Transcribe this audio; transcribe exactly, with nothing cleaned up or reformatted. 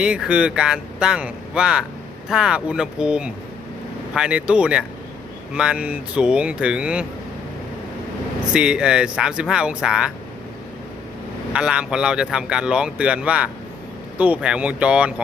นี่คือการตั้งว่าถ้าอุณหภูมิ ภายในตู้เนี่ย มันสูงถึง สี่เอ่อสามสิบห้า องศา alarm ของเราจะทำการร้องเตือนว่า ตู้แผงวงจรของ